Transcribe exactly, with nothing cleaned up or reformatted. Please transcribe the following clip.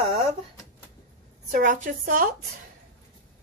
Of sriracha salt.